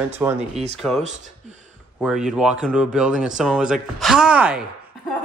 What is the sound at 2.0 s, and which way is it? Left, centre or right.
Speech, centre.